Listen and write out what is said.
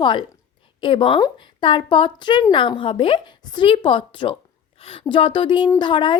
ফল এবং তার পত্রের নাম হবে শ্রীপত্র। যতদিন ধরায়।